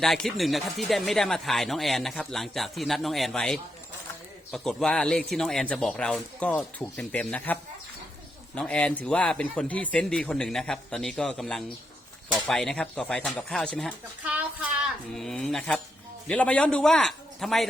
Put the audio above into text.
ได้คลิปหนึ่งนะครับที่ได้ไม่ได้มาถ่ายน้องแอนนะครับ หลังจากที่นัดน้องแอนไว้ ปรากฏว่าเลขที่น้องแอนจะบอกเราก็ถูกเต็มๆนะครับ น้องแอนถือว่าเป็นคนที่เซนส์ดีคนหนึ่งนะครับ ตอนนี้ก็กำลังก่อไฟนะครับ ก่อไฟทำกับข้าวใช่ไหมฮะ กับข้าวค่ะ นะครับ เดี๋ยวเรามาย้อนดูว่าทำไม